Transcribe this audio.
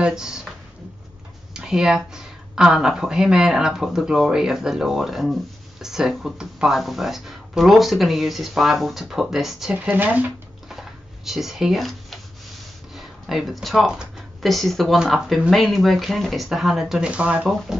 Words here, and I put him in, and I put the glory of the Lord and circled the Bible verse. We're also going to use this Bible to put this tip in, which is here over the top. This is the one that I've been mainly working in. It's the Hannah Dunnett Bible.